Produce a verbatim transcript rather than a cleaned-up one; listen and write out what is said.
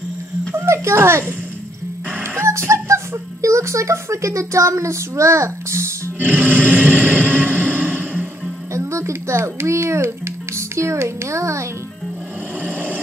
Oh my god! He looks like the he looks like a freaking Indominus Rex. And look at that weird staring eye.